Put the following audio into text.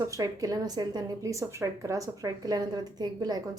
Subscribe केलं नसेल त्यांनी प्लीज सबस्क्राईब करा. सबस्क्राईब केल्यानंतर तिथे एक बेल आयकॉन.